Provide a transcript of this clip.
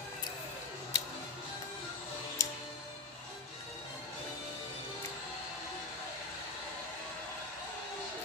(no speech)